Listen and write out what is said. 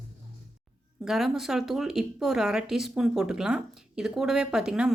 கரம் மசாலா தூள் இப்போ ஒரு அரை டீஸ்பூன் போட்டுக்கலாம். இது கூடவே பார்த்திங்கன்னா.